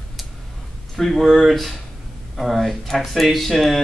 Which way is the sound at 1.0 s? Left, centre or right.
Centre.